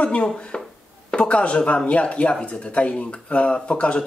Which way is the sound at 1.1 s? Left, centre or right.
Left.